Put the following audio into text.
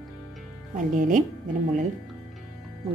മല്ലിയിലയും ഇതിന് മുകളിൽ.